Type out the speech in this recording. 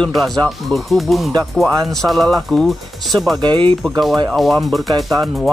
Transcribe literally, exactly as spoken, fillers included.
Tun Razak berhubung dakwaan salah laku sebagai pegawai awam berkaitan.